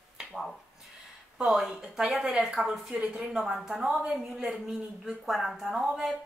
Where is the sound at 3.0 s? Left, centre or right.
Right.